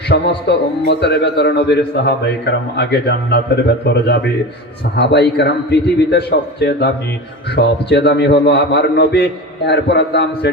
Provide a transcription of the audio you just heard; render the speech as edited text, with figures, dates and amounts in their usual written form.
সমস্ত উম্মতের ভেতর নবীর সাহাবায়ে কেরাম আগে জান্নাতের ভেতর যাবে। সাহাবায়ে কেরাম পৃথিবীতে সবচেয়ে দামি, সবচেয়ে দামি হলো আমার নবী। এরপর দাম।